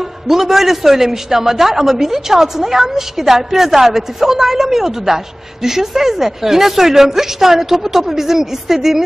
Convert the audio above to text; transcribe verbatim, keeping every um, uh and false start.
Bunu böyle söylemişti ama der, ama bilinçaltına yanlış gider. Prezervatifi onaylamıyordu der. Düşünsenize. Evet. Yine söylüyorum, üç tane topu topu bizim istediğimiz